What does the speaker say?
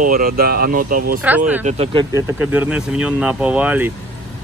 Да, оно того Красное? Стоит. Это Каберне Совиньон Напа Валли.